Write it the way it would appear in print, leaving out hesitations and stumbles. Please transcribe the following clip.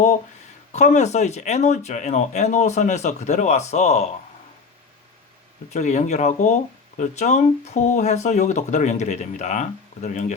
COM에서 이제 NO 있죠. NO. NO 선에서 그대로 와서 이쪽에 연결하고 그 점프해서 여기도 그대로 연결해야 됩니다. 그대로 연결.